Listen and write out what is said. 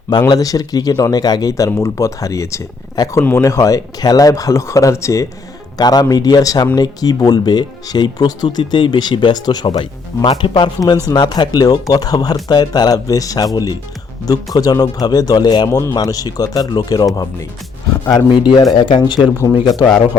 বাংলাদেশের ক্রিকেট অনেক আগেই তার মূল পথ হারিয়েছে। এখন মনে হয় খেলায় ভালো করার চেয়ে কারা মিডিয়ার সামনে কি বলবে সেই প্রস্তুতিতেই বেশি ব্যস্ত সবাই। মাঠে পারফরম্যান্স না থাকলেও কথাবার্তায় তারা বেশ সাবলীল। দুঃখজনকভাবে দলে এমন মানসিকতার লোকের অভাব নেই। আর মিডিয়ার একাংশের ভূমিকা তো আরও।